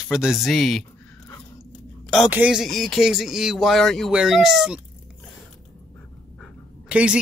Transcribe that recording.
For the Z. Oh, KZE, KZE, why aren't you wearing KZE?